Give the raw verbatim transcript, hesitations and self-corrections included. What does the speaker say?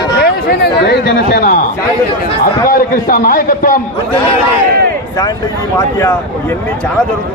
జై జనసేన. అధికారి కృష్ణ నాయకత్వం. శాండ్ ఈ మాఫియా ఇవన్నీ చాలా జరుగుతుంది.